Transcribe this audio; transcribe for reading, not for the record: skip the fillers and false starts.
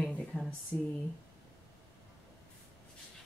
To kind of see.